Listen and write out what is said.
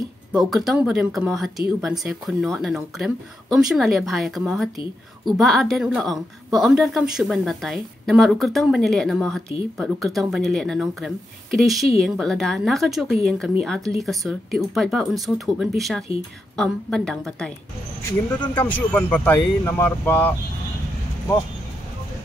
Ba u kyrtong barim ka Mawhati u ban sa ïakhun noh na Nongkrem um shym la leh bha ïa ka Mawhati, u Bah Ardent u la ong ba ym donkam shuh ban batai, namar u kyrtong ban ïaleh na Mawhati bad u kyrtong ban ïaleh na Nongkrem ki dei shi ïing bad lada na kajuh ka ïing ka mih artylli ka sur te u paidbah un sngewthuh ban bishar hi, ym ban dang batai. Ngim da donkam shuh ban batai namar ba mo.